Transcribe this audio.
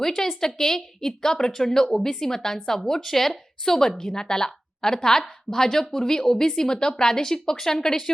44% इतका प्रचंड ओबीसी मतांचा वोट शेअर सोबत घेण्यात आला. अर्थात भाजप पूर्वी ओबीसी मतं प्रादेशिक पक्षांकडे.